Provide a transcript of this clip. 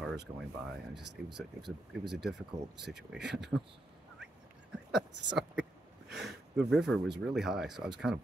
Cars going by, and just it was a difficult situation. Sorry. The river was really high, so I was kind of